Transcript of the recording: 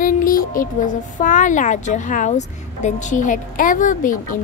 Suddenly, it was a far larger house than she had ever been in.